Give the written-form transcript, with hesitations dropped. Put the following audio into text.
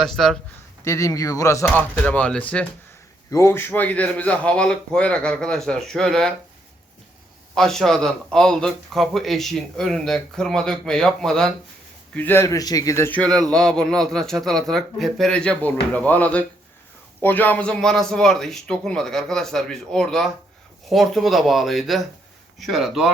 Arkadaşlar, dediğim gibi burası Akdere Mahallesi. Yoğuşma giderimize havalık koyarak arkadaşlar şöyle aşağıdan aldık. Kapı eşiğin önünden kırma dökme yapmadan güzel bir şekilde şöyle lavabonun altına çatal atarak peperece boruyla bağladık. Ocağımızın vanası vardı. Hiç dokunmadık arkadaşlar biz orada. Hortumu da bağlıydı. Şöyle doğal.